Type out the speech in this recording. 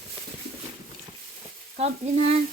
Count din ha.